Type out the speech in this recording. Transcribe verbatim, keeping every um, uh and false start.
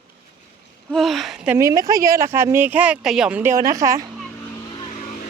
แต่มีไม่ค่อยเยอะหรอกค่ะ มีแค่กระหย่อมเดียวนะคะ